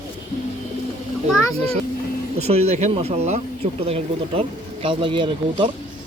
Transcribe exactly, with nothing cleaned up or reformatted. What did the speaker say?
এই দেখেন দর্শক, দর্শক এই দেখেন মাশাআল্লাহ, চোখটা দেখেন কবুতরটার, কাজ লাগিয়ে আর কবুতর।